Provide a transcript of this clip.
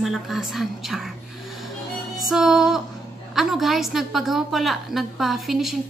Malakasan, char. So, ano guys, nagpagawa pala, nagpa-finishing.